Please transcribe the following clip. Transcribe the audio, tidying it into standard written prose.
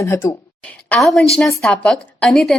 હતું. આ વંશના સ્થાપક અને તેના